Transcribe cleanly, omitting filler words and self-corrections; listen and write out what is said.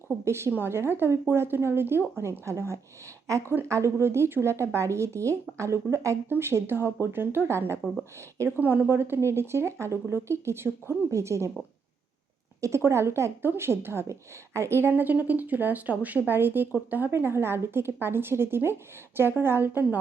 খুব বেশি মজার হয়, তবে পুরাতন আলু দিয়েও অনেক ভালো হয়। এখন আলুগুলো দিয়ে চুলাটা বাড়িয়ে দিয়ে আলুগুলো একদম সেদ্ধ হওয়া পর্যন্ত রান্না করব। এরকম অনবরত নেড়ে চেড়ে আলুগুলোকে কিছুক্ষণ ভেজে নেব। এতে করে আলুটা একদম সেদ্ধ হবে। আর এই রান্নার জন্য কিন্তু চুলার আঁচটা অবশ্যই বাড়িয়ে দিয়ে করতে হবে, নাহলে আলু থেকে পানি ছেড়ে দিবে, যার কারণে আলুটা।